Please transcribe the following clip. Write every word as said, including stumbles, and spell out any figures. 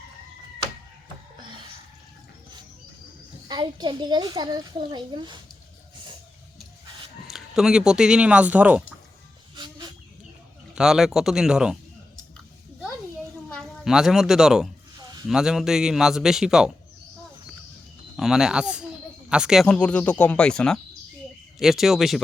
আর একটু গেলে চারা খোলা পাই যাম। তুমি কি প্রতিদিনই মাছ ধরো? তাহলে কতদিন ধরো? ধরি এইরকম মাঝে মাঝে। মাঝে মধ্যে ধরো? মাঝে মধ্যে কি মাছ বেশি পাও? মানে আজ আজকে এখন পর্যন্ত কম পাইছো না? এর চেয়েও বেশি।